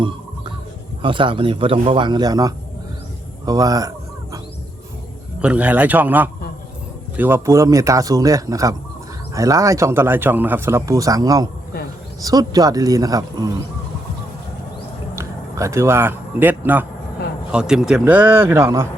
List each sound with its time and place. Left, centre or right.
1.0 s speech: right
3.4 s chicken: centre
5.4 s speech: centre
15.1 s a man's voice: centre